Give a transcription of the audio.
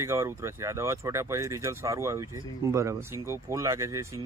ગવાર ઉતરે છે. આ દવા છોટ્યા પછી રિઝલ્ટ સારું આવ્યું છે. સિંગો ફૂલ લાગે છે, સિંગ.